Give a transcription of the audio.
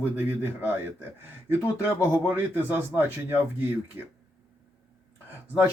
Ви не відіграєте. І тут треба говорити за значення Авдіївки.